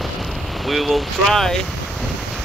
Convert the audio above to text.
We will try.